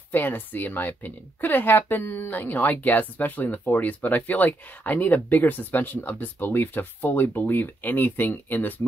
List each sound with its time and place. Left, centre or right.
0.1 s speech: left